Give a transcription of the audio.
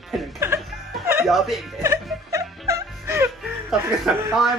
なんかやべえみたいな。春日さん、はい。